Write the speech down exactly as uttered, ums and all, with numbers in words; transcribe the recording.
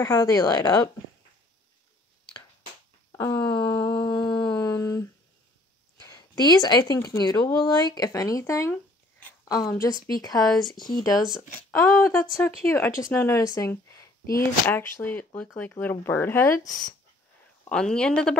How they light up. Um, these I think Noodle will like, if anything. Um, just because he does, oh, that's so cute. I just now noticing these actually look like little bird heads on the end of the